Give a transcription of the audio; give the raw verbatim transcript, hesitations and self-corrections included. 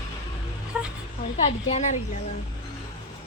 അവർക്ക് അടിക്കാനറിയില്ല, അതാണ്.